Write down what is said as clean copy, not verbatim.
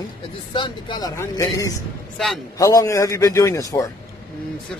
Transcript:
It is sand color, handmade. Sand. How long have you been doing this for?